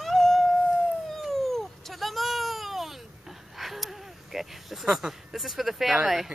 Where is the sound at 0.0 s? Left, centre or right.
Centre.